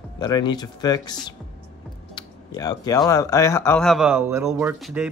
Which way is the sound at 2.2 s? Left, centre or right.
Centre.